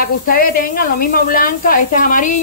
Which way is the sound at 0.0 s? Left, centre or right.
Left.